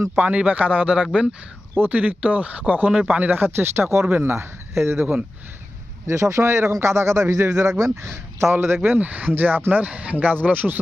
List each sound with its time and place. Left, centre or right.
0.3 s speech: right
6.1 s speech: right
8.6 s speech: right
9.0 s speech: right
9.8 s speech: right